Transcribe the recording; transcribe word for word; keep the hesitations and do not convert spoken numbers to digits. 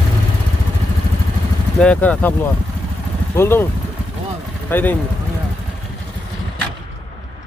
Neye kadar tablo var? Bo'ldimi? Haydaymi?